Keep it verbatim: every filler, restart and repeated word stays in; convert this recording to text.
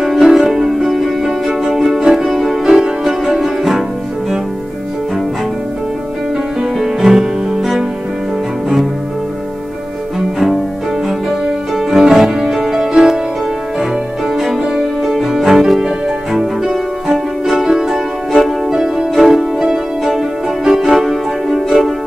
(no speech)